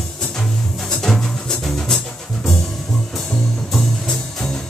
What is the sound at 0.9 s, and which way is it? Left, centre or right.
Music, centre.